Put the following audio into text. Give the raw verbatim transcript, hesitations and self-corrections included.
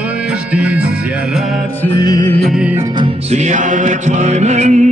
Durch die Sierra zieht, sie alle träumen.